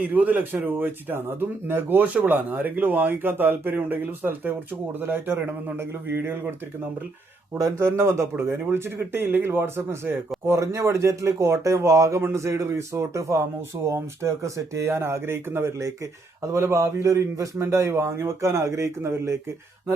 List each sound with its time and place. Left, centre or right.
0.0 s speech: right
7.6 s speech: right